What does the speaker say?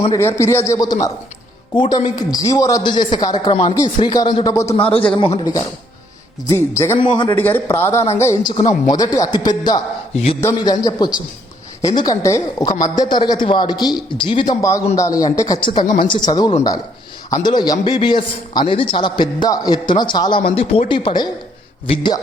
రెడ్డి గారు ఫిర్యాదు చేయబోతున్నారు. కూటమికి జీవో రద్దు చేసే కార్యక్రమానికి శ్రీకారం చుట్టబోతున్నారు జగన్మోహన్ రెడ్డి గారు. జగన్మోహన్ రెడ్డి గారి ప్రధానంగా ఎంచుకున్న మొదటి అతిపెద్ద యుద్ధం ఇది అని చెప్పొచ్చు. ఎందుకంటే ఒక మధ్యతరగతి వాడికి జీవితం బాగుండాలి అంటే ఖచ్చితంగా మంచి చదువులు ఉండాలి. అందులో ఎంబీబీఎస్ అనేది చాలా పెద్ద ఎత్తున చాలామంది పోటీ పడే విద్య.